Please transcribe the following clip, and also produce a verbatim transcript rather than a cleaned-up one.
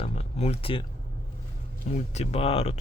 Мульти... Мультибар.